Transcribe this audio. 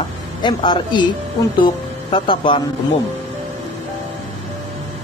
MRE untuk tatapan umum.